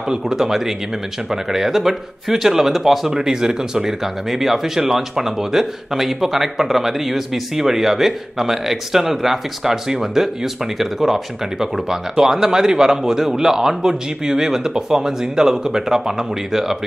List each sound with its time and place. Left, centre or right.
0.1 s speech: centre
3.1 s speech: right